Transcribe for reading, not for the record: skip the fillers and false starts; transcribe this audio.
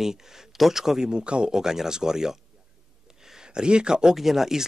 Točkovi mu kao oganj razgorio. Rijeka ognjena.